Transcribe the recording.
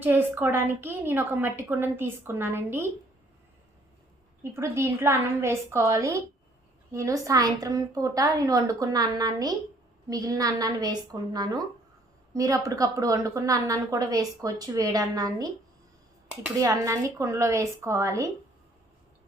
చేసుకోవడానికి నేను ఒక మట్టి కుండను తీసుకున్నానండి. ఇప్పుడు దీంట్లో అన్నం వేసుకోవాలి. నేను సాయంత్రం పూట నేను వండుకున్న అన్నాన్ని, మిగిలిన అన్నాన్ని వేసుకుంటున్నాను. మీరు అప్పటికప్పుడు వండుకున్న అన్నాన్ని కూడా వేసుకోవచ్చు, వేడి అన్నాన్ని. ఇప్పుడు ఈ అన్నాన్ని కుండలో వేసుకోవాలి.